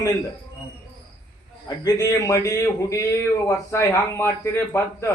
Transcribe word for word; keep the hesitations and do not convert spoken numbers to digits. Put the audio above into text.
ನಿಂದ ಅಗದಿ ಮಡಿ ಹುಡಿ ವರ್ಷ ಹ್ಯಾಂಗ್ ಮಾಡ್ತೀರಿ ಬದ್ದ.